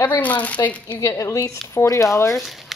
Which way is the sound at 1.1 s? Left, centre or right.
Left.